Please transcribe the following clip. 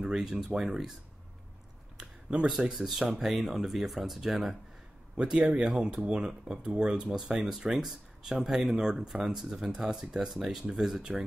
The region's wineries. Number 6 is Champagne on the Via Francigena. With the area home to one of the world's most famous drinks, Champagne in northern France is a fantastic destination to visit during